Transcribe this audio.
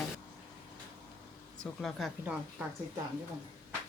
สุกแล้วค่ะพี่น้องตักใส่จานด้วยกัน